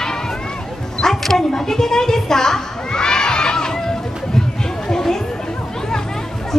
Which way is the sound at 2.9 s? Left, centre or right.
Left.